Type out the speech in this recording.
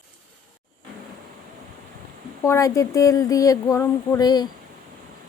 কড়াইতে তেল দিয়ে গরম করে।